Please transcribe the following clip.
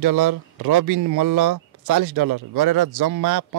Dollar, Rabin Malla 40 dollar गरेर जम्मा।